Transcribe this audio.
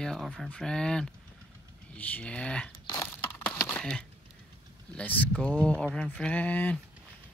Here, our friend. Yeah. Okay. Let's go, our friend.